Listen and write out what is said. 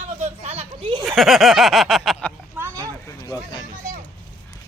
มาเบิ่งสารคดี มาแล้ว มาแล้ว.